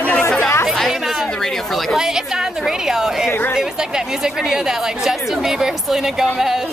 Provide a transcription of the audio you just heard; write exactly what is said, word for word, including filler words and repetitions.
I haven't listened to the radio for like Well, it's not on the radio. It, it was like that music video that like Justin Bieber, Selena Gomez.